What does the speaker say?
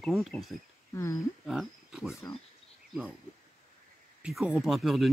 Contre, en fait. Hein, voilà. Ça. Non. Puis qu'on n'aura pas peur de